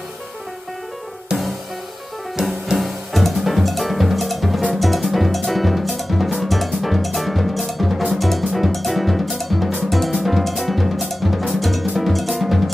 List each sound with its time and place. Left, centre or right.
1.3 s music: centre
2.4 s music: centre
9.8 s drum: centre
11.9 s drum kit: centre